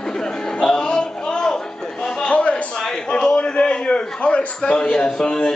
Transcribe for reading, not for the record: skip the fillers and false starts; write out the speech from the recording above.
Horace! If only they knew. Horace, but yeah, if only they